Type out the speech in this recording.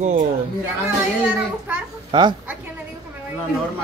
Mira, ¿Ah? ¿A quién le digo que me vaya? La Norma.